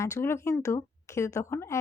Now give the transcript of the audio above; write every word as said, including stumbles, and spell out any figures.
মাছগুলো কিন্তু খেতে তখন।